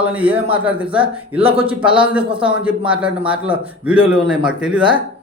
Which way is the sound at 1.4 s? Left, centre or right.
Right.